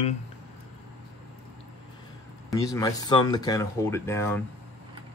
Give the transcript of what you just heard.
I'm using my thumb to kind of hold it down.